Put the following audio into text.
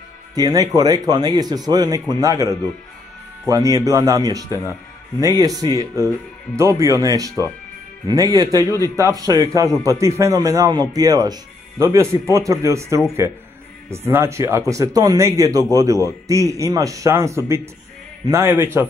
Ti je neko rekao, negdje si osvojio neku nagradu koja nije bila namještena, negdje si dobio nešto, negdje te ljudi tapšaju i kažu pa ti fenomenalno pjevaš, dobio si potvrde od struke. Znači, ako se to negdje dogodilo, ti imaš šansu biti najveća.